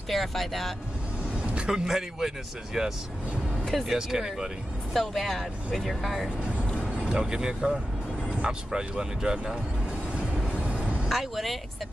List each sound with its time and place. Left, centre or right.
0.1 s speech: centre
1.7 s speech: centre
4.9 s speech: centre
7.1 s speech: centre
10.1 s vehicle: right
11.1 s speech: centre